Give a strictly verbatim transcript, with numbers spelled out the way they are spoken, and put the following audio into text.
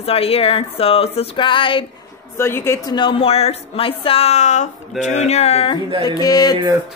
Is our year, so subscribe so you get to know more myself, The, the Junior, the, the kids.